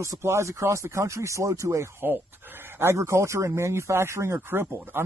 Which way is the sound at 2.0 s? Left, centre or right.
Right.